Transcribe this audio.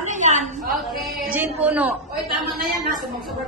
Ano yan? Okay. Jean Puno. Oy, tama na yan ha. Sumugsobra.